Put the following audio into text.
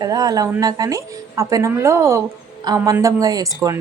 కదా, అలా ఉన్నా కానీ ఆ పెనంలో మందంగా వేసుకోండి.